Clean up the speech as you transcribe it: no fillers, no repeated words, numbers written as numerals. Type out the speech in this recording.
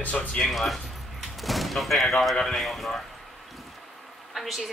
So it's Ying left. Don't ping, I got an angle on the door. I'm just using.